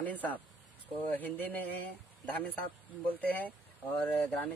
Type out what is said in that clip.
धामिन सांप, इसको हिंदी में धामिन सांप बोलते हैं और ग्रामीण।